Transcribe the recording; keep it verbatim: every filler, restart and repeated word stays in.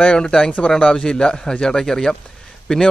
അതുകൊണ്ട് thanks പറയേണ്ട ആവശ്യമില്ല, അത് ചേട്ടായിക്ക് അറിയാം. പിന്നെ.